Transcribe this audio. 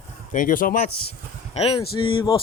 Thank you so much. Ayun si Boss.